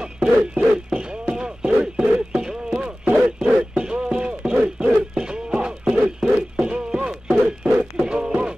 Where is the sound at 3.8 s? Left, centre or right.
Right.